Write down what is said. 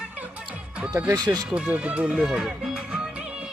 এটাকে শেষ করতে বললে হবে।